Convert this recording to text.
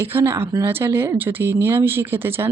এখানে আপনারা চাইলে যদি নিরামিষই খেতে চান।